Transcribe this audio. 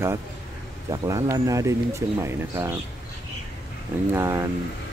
ครับ จากร้านลานนาเดนิมเชียงใหม่นะครับ งาน